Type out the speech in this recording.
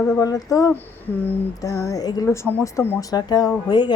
বলো তো? এগুলো সমস্ত মশলাটা হয়ে গেল।